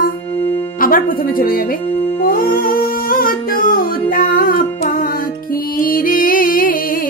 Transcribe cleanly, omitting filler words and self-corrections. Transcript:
আবার প্রথমে চলে যাবে। ও তোতা পাখি রে।